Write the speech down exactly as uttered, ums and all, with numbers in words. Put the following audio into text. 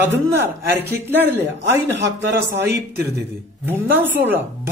Kadınlar erkeklerle aynı haklara sahiptir dedi. Bundan sonra